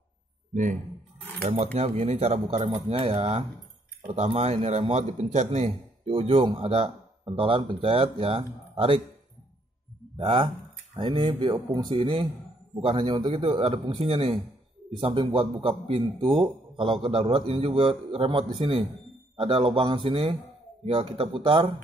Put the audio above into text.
Nih, remote-nya begini cara buka remote-nya ya. Pertama ini remote dipencet nih, di ujung ada pentolan, pencet ya, tarik. Ya. Nah, ini fungsi ini bukan hanya untuk itu, ada fungsinya nih. Di samping buat buka pintu kalau ke darurat, ini juga remote di sini. Ada lubang sini, tinggal kita putar.